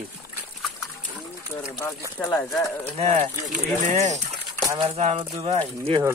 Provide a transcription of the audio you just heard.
তোর বালতি খেলায় না দিলে আমার জানো দুবাই।